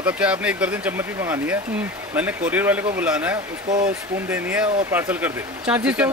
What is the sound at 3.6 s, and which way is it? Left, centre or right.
Speech, right.